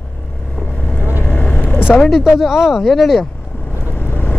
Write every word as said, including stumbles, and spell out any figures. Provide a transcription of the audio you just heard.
Seventy thousand. ಹಾಂ, ಏನು ಹೇಳಿ?